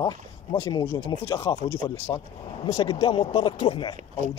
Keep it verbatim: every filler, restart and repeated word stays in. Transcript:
ماشي موزون، ثم فجأة خاف وجف الحصان مشى قدام واضطرك تروح معه أو.